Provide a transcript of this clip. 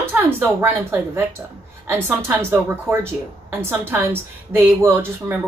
Sometimes they'll run and play the victim, and sometimes they'll record you, and sometimes they will just remember.